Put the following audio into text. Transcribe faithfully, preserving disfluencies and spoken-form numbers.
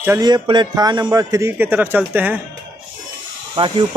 चलिए platform number three की तरफ चलते हैं। बाकी ऊपर।